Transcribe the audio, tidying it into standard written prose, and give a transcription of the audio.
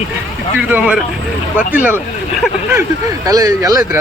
ಹಿಡ್ದು ಮರ ಬರ್ತಿಲ್ಲಲ್ಲ. ಎಲ್ಲ ಎಲ್ಲ ಇದ್ರೆ.